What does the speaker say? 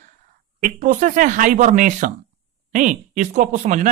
एक प्रोसेस है हाइबरनेशन, नहीं, इसको आपको समझना।